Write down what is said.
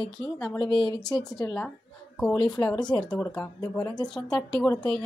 നമ്മൾ വേവിച്ച് വെച്ചിട്ടുള്ള കോളിഫ്ലവർ ചേർത്ത് കൊടുക്കാം. ഇതുപോലെ ജസ്റ്റ് ഒന്ന് തട്ടി കൊടുത്തു കഴിഞ്ഞാൽ.